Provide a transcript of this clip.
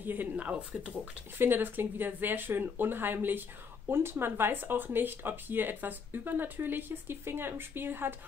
Hier hinten aufgedruckt. Ich finde, das klingt wieder sehr schön unheimlich und man weiß auch nicht, ob hier etwas Übernatürliches die Finger im Spiel hat.